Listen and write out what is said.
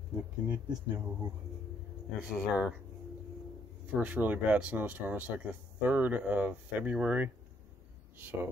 Looking at the snow. This is our first really bad snowstorm. It's like the 3rd of February. So.